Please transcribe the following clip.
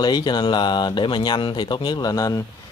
Lý, cho nên là để mà nhanh thì tốt nhất là nên.